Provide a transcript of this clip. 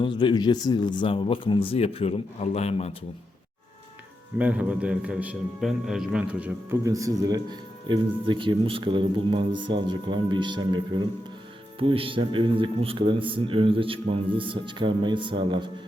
Ve ücretsiz yıldızname bakımınızı yapıyorum. Allah'a emanet olun. Merhaba değerli kardeşlerim, ben Ercüment Hoca. Bugün sizlere evinizdeki muskaları bulmanızı sağlayacak olan bir işlem yapıyorum. Bu işlem evinizdeki muskaların sizin önünüze çıkarmayı sağlar.